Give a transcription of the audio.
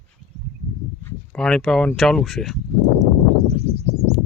પાણી પાવાનું ચાલુ છે.